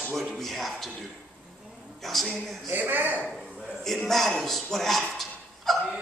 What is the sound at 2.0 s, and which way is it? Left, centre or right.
Speech, centre.